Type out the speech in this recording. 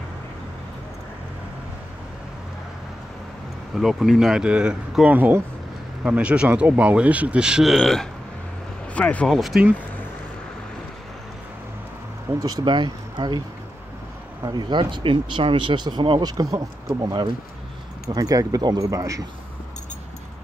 We lopen nu naar de Cornhole, waar mijn zus aan het opbouwen is. Het is vijf voor half tien. Hond is erbij, Harry. Harry ruikt in Cirencester van alles. Kom on, kom on Harry. We gaan kijken bij het andere baasje.